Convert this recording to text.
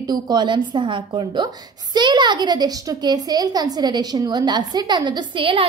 Two ಕಾಲಮ್ಸ್ನ ಹಾಕ್ಕೊಂಡು sale ಆಗಿರೋದು ಎಷ್ಟಕ್ಕೆ, ಸೇಲ್ ಕನ್ಸಿಡರೇಷನ್, ಒಂದು ಅಸೆಟ್ ಅನ್ನೋದು ಸೇಲ್.